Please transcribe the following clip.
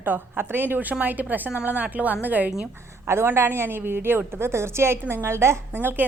കേട്ടോ. അത്രയും രൂക്ഷമായിട്ട് പ്രശ്നം നമ്മളെ നാട്ടിൽ വന്നു കഴിഞ്ഞു. അതുകൊണ്ടാണ് ഞാൻ ഈ വീഡിയോ ഇട്ടത്. തീർച്ചയായിട്ടും നിങ്ങൾക്ക്.